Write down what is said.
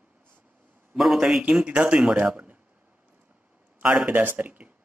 બરોબર? તો એવી કિંમતી ધાતુ મળે આપણને આડપેદાશ તરીકે.